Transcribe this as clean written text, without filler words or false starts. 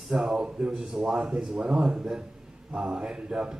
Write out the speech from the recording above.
So there was just a lot of things that went on, and then I ended up.